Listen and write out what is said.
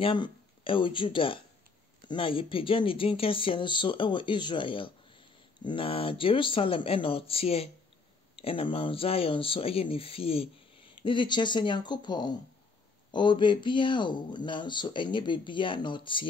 Nyam wɔ Juda, na yɛpagya ne din kɛseɛ no so wɔ Israel. Na Jerusalem na ɔteɛ, ɛna Mount Zion nso yɛ ne fie. Ne de kyerɛ sɛ Nyankopɔn ɔwɔ baabiara o, nanso ɛnyɛ baabiara na ɔteɛ.